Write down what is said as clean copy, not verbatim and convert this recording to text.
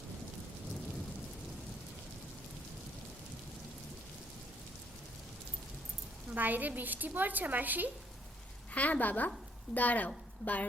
বাইরে বৃষ্টি পড়ছে মাসি? হ্যাঁ বাবা, দাঁড়াও।